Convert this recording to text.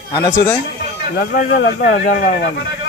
આના શું થાય? લટપટ છે, લટપટ 1000 વાળવાની.